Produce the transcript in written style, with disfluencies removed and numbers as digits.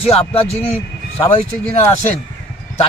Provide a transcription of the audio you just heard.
আপনার যিনি sub engineer আসেন।